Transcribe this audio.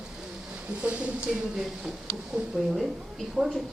І потім ці люди купили і хочуть.